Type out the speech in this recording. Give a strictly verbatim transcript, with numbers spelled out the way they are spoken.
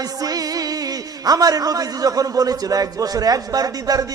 আমার নবীজি যখন বলেছিল এক বছর একবার দিদার।